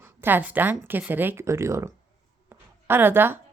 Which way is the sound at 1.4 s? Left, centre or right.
Right.